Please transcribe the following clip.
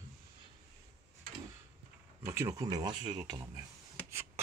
まあ、昨日訓練忘れとったな、お前。すっか。